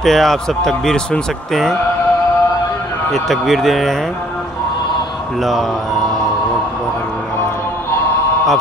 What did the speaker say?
पे आप सब तकबीर सुन सकते हैं, ये तकबीर दे रहे हैं। अल्लाहु अकबर, अल्लाह। आप।